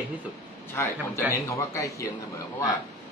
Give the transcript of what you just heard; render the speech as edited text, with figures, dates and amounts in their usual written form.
ที่สุด ใช่ผมจะเน้นคำว่าใกล้เคียงเสมอเพราะว่า